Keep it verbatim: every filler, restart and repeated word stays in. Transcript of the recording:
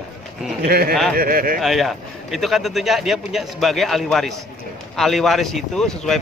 Hmm. Ah, ah, ya. Itu kan tentunya dia punya sebagai ahli waris. Ahli waris itu sesuai.